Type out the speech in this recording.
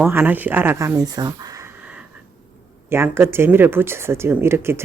하나씩 알아가면서 양끝 재미를 붙여서 지금 이렇게.